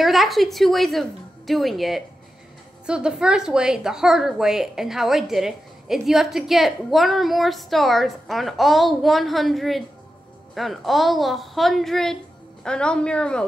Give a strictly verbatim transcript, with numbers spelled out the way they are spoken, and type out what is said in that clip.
There's actually two ways of doing it. So the first way, the harder way, and how I did it, is you have to get one or more stars on all one hundred, on all a hundred, on all mirror modes.